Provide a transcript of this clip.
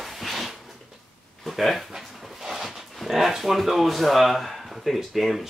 Okay. That's one of those, I think it's damaged.